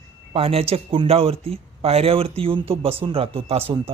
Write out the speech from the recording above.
पाण्याच्या कुंडावरती, पायऱ्यावरती येऊन तो बसून राहतो तासोन तास.